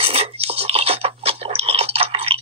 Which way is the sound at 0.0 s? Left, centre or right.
Right.